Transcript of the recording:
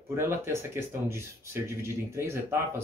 Por ela ter essa questão de ser dividida em três etapas,